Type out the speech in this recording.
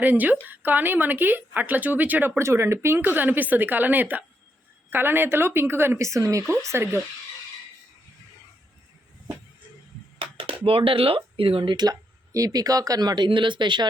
Orange కానీ మనకి అట్లా చూపించేటప్పుడు చూడండి పింక్ కనిపిస్తుంది. కలనేతలో పింక్ కనిపిస్తుంది మీకు సరిగ్గా. బోర్డర్లో ఇదిగోండి ఇట్లా ఈ పికాక్ అనమాట. ఇందులో స్పెషల్.